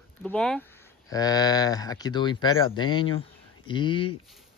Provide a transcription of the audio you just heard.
Tudo bom? Aqui do Império Adênio e...